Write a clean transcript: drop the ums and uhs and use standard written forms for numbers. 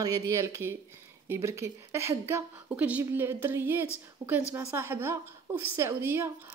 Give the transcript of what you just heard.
ديالك يبركي حقه، وكتجيب الدريات وكانت مع صاحبها وفي السعودية.